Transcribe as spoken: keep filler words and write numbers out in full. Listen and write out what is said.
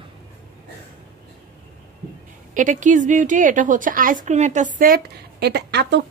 এটা kiss beauty, এটা হচ্ছে আইসক্রিম একটা সেট। এটা এত।